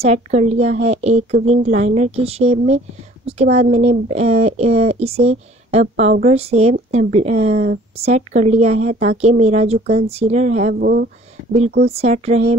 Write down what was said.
Set कर लिया है एक विंग लाइनर की शेप में। उसके बाद मैंने इसे पाउडर से सेट कर लिया है ताकि मेरा जो कंसीलर है वो बिल्कुल सेट रहे।